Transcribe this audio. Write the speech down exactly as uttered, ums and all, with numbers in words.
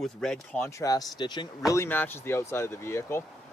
With red contrast stitching, really matches the outside of the vehicle.